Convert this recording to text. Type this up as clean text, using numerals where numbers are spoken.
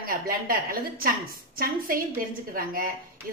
Blender அல்லது சங்க்ஸையும் தெரிஞ்சுக்கிறாங்க.